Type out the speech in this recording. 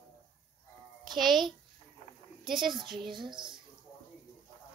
Okay, this is Jesus.